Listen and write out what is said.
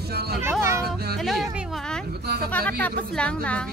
Hello! Hello everyone! So kakatapos lang ng